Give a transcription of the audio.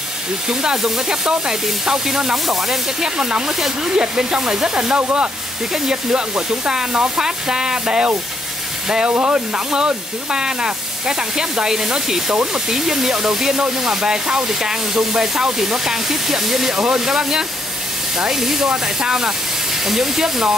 Thì chúng ta dùng cái thép tốt này thì sau khi nó nóng đỏ lên, cái thép nó nóng nó sẽ giữ nhiệt bên trong này rất là lâu các bạn. Thì cái nhiệt lượng của chúng ta nó phát ra đều, đều hơn, nóng hơn. Thứ ba là cái thằng thép dày này nó chỉ tốn một tí nhiên liệu đầu tiên thôi, nhưng mà về sau thì càng dùng về sau thì nó càng tiết kiệm nhiên liệu hơn các bác nhé. Đấy, lý do tại sao là những chiếc lò.